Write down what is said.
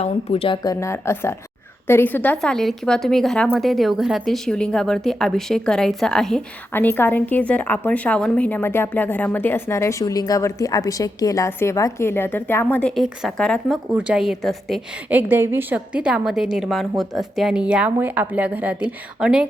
लावून पूजा करणार असाल तरीसुद्धा चालेल किंवा तुम्ही घरामध्ये देवघरातील शिवलिंगावरती अभिषेक करायचा आहे. आणि कारण की जर आपण श्रावण महिन्यामध्ये आपल्या घरामध्ये असणाऱ्या शिवलिंगावरती अभिषेक केला, सेवा केल्या तर त्यामध्ये एक सकारात्मक ऊर्जा येत असते, एक दैवी शक्ती त्यामध्ये निर्माण होत असते आणि यामुळे आपल्या घरातील अनेक.